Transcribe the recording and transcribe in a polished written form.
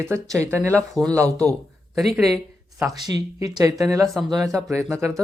चैतन्यला phone लावतो. तर इकडे साक्षी ही चैतन्यला समजवण्याचा प्रयत्न करत.